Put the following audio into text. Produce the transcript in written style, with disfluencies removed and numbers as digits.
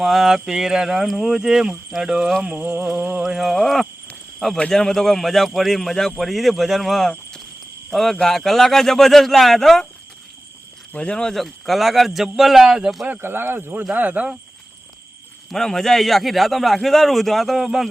પીર રનુ જે મનડો મોયો. હવે ભજનમાં તો કોઈ મજા પડી, મજા પડી હતી ભજનમાં. હવે કલાકાર જબરજસ્ત લાયા હતો ભજનમાં, કલાકાર જબ્બર લાયા, જબ્બર કલાકાર જોરદાર હતો. મને મજા આવી ગઈ આખી રાત. આમ રાખ્યું તારું હતું, આ તો.